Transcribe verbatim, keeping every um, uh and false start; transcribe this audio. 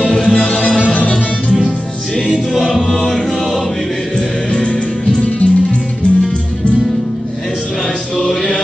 Sin tu amor no viviré. Es la historia.